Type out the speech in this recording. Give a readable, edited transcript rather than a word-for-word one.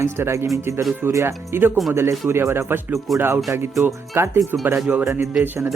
Gangster ಆಗಿ ಮಿಂಚಿದ್ದರು ಸೂರ್ಯ. ಇದಕ್ಕೂ ಮೊದಲೇ ಸೂರ್ಯ ಅವರ ಫಸ್ಟ್ ಲುಕ್ ಕೂಡ ಔಟ್ ಆಗಿತ್ತು. ಕಾರ್ತಿಕ್ ಸುಬ್ಬರಾಜು ಅವರ ನಿರ್ದೇಶನದ.